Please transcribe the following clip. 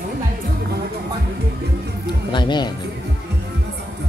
Cái này mẹ.